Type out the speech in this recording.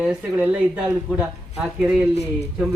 ವ್ಯವಸ್ಥೆಗಳೆಲ್ಲ ಇದ್ದಾಗಲೂ ಕೂಡ ಆ ಕೆರೆಯಲ್ಲಿ ಚೊಂಬು.